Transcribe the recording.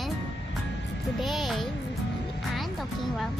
Today I'm talking about.